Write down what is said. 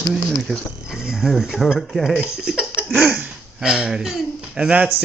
There we go. Okay. Alrighty. And that's.